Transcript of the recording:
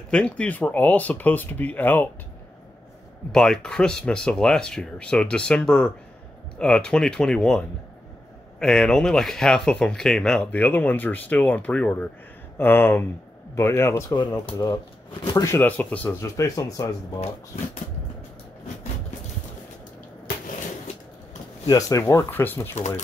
Think these were all supposed to be out by Christmas of last year, so December 2021, and only like half of them came out. The other ones are still on pre-order. But yeah, let's go ahead and open it up. Pretty sure that's what this is, just based on the size of the box. Yes, they were Christmas related.